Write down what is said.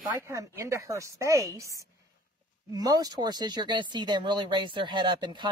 If I come into her space, most horses, you're going to see them really raise their head up and kind